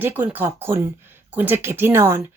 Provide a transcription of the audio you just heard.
ที่คุณขอบคุณ คุณจะเก็บที่นอน